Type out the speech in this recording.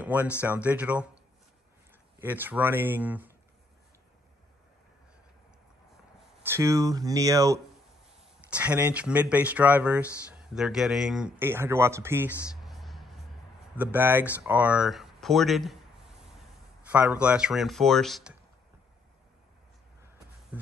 One Soundigital. It's running two Neo 10-inch mid-bass drivers. They're getting 800 watts apiece. The bags are ported, fiberglass reinforced.